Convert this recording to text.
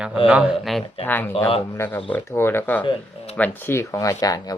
นะครับเนาะในทางนี้ครับผมแล้วก็เบอร์โทรแล้วก็ เชิญ บัญชีของอาจารย์ครับ